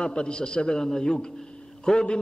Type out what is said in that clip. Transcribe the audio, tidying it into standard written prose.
Zapad i sa severa na jug. Ko bi